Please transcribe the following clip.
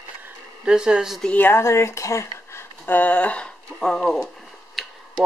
This is the other